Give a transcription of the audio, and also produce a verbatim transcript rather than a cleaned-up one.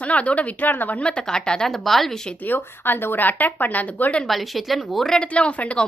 சொன்னா அதோட விட்டுறா. அந்த வன்மத்தை காட்டாத. அந்த பால் விஷயத்துலயோ அந்த ஒரு அட்டாக் பண்ண அந்த கோல்டன் பால் விஷயத்துல ஒரு இடத்துல அவன் ஃப்ரெண்டுக்கு அவன்.